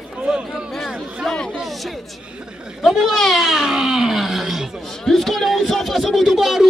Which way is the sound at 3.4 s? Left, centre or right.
Centre.